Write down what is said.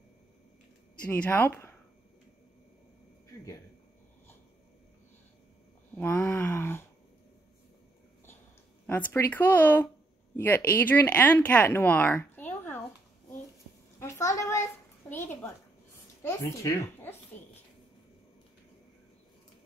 Do you need help? You get it. Wow. That's pretty cool. You got Adrian and Cat Noir. Can you help me? I thought it was Ladybug. Let's see. Me too. Let's see.